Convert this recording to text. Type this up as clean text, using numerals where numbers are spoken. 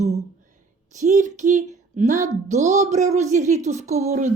Тільки на добре розігріту сковороду.